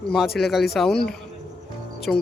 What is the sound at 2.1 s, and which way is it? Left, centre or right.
Speech, centre.